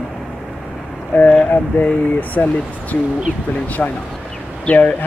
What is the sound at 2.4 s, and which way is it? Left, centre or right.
Speech, left.